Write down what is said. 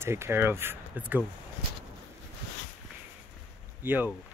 Take care of. Let's go. Yo.